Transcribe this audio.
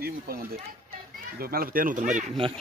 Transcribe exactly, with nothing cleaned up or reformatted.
வந்து இது மேலே தேன் ஊற்றுற மாதிரி.